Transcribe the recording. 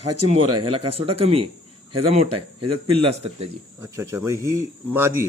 हा चिंबोरा आहे, ह्याला कासोटा कमी आहे, ह्याचा मोठा आहे, ह्याच्यात पिल्ल असतात त्याची. अच्छा, मग ही मादी.